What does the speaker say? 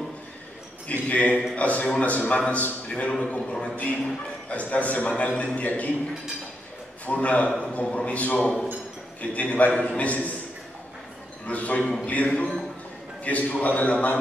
Y que hace unas semanas primero me comprometí a estar semanalmente aquí. Fue un compromiso que tiene varios meses, lo estoy cumpliendo, que esto va de la mano.